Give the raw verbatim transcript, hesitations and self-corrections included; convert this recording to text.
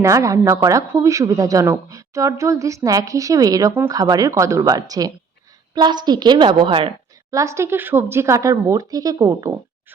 না রান্না করা খুবই সুবিধাজনক। চটজলদি স্ন্যাক হিসেবে এরকম খাবারের কদর বাড়ছে। প্লাস্টিকের ব্যবহার। প্লাস্টিকের সবজি কাটার বোর্ড থেকে কৌটো।